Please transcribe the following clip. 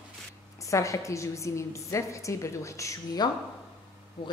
الصراحة كيجيو زينين بزاف حتى يبردوا واحد شوية.